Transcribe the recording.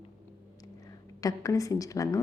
டக்குன்னு செஞ்சிடலாங்க.